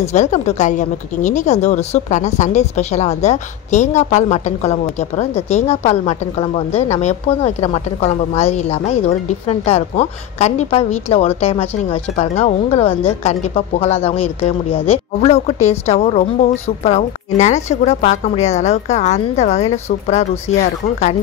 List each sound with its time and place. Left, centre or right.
0.0 s speech: left